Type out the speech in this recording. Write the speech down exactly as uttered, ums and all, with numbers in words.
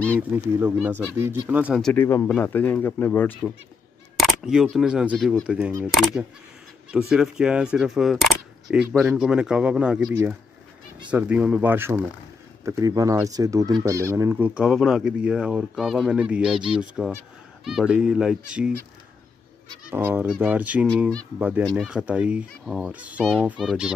इतनी फील होगी ना सर्दी। जितना सेंसिटिव हम बनाते जाएंगे अपने बर्ड्स को, ये उतने सेंसिटिव होते जाएंगे, ठीक है। तो सिर्फ क्या है, सिर्फ एक बार इनको मैंने कहवा बना के दिया सर्दियों में, बारिशों में, तकरीबन आज से दो दिन पहले मैंने इनको कहवा बना के दिया है। और कहवा मैंने दिया है जी उसका बड़ी इलायची और दालचीनी, बादियान ख़ताई और सौंफ और अजवाइन।